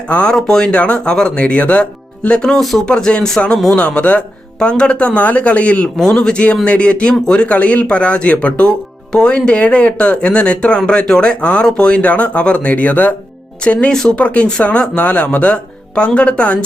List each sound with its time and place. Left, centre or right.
0.1 s speech: left
2.6 s speech: centre
2.8 s speech: centre
3.8 s speech: left
13.9 s speech: centre
14.2 s speech: left